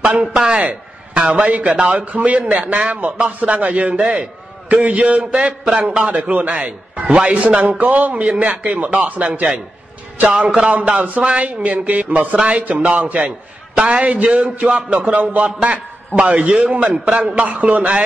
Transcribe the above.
ប៉ុន្តែអ្វីក៏ដោយ គ្មានអ្នកណាមកដោះស្នឹងឲ្យយើងទេ គឺយើងទេប្រឹងដោះដោយខ្លួនឯង។ វាយស្នឹងគោ មានអ្នកគេមកដកស្នឹងចេញ ចងក្រោមដើមស្វាយ មានគេមកស្រាយចំណងចេញ តែយើងជាប់នៅក្នុងវដ្តៈ បើយើងមិនប្រឹងដោះខ្លួនឯង។